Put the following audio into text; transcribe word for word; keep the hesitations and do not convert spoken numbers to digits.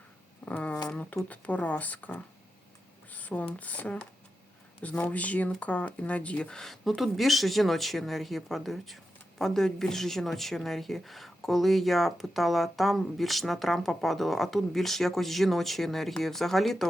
Е, ну тут поразка. Сонце. Знов жінка і надія. Ну, тут більше жіночі енергії падають. Падають більш жіночі енергії. Коли я питала там, більш на Трампа падало, а тут більш якось жіночі енергії. Взагалі-то.